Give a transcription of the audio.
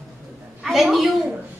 Than you.